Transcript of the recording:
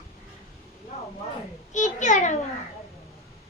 திட்டி வராங்க.